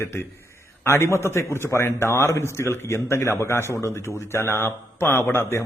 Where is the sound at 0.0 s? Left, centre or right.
Left.